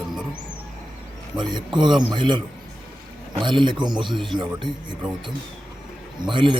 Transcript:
ఉన్నారు. మరి ఎక్కువగా మహిళలు ఎక్కువ మోసం చేసింది కాబట్టి ఈ ప్రభుత్వం మహిళలు.